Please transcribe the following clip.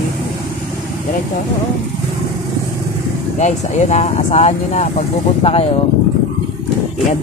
Diretso. Oo. Guys, ayun na, asahan nyo na pag pupunta kayo, i-add.